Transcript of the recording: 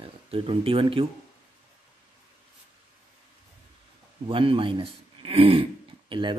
तो ये 21 q 1 minus 11।